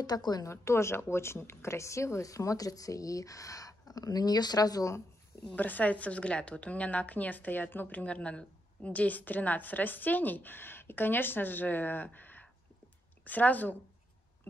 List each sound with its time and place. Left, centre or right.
0.0 s a woman's voice: left
0.5 s a woman's voice: left
5.6 s a woman's voice: left